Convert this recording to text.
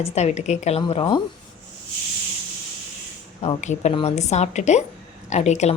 அஜிதா வீட்டுக்கே கிளம்புறோம். ஓகே, இப்போ நம்ம வந்து சாப்பிட்டுட்டு அப்படியே கிளம்ப.